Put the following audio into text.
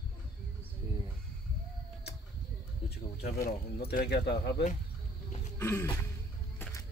Sí. Puchica, mucha, pero no tenía que ir a trabajar, pues.